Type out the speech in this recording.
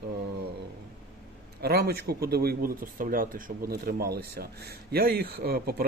рамочку, куди ви їх будете вставляти, щоб вони трималися. Я їх попередньо.